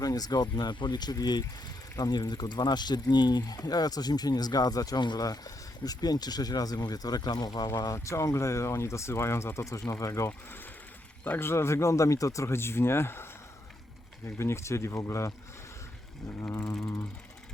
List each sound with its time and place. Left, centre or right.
0.0 s speech: left
7.9 s speech: left
14.3 s speech: left
16.8 s speech: left